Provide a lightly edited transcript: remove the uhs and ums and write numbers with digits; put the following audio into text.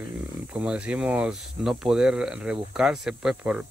Como decimos, no poder rebuscarse pues por